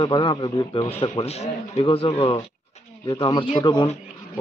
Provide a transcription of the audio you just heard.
পারেন আপনার ব্যবস্থা করেন, because of যেহেতু আমার ছোটো বোন।